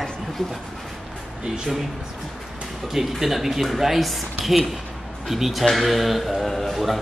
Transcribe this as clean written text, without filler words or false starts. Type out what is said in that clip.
Okay, you show me. Okay, kita nak bikin rice cake. Ini cara orang.